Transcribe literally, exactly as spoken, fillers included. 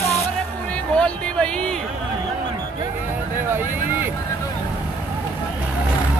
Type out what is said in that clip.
पूरी खोल दी भाई। भाई।